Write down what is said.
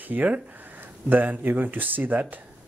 Here, then you're going to see that.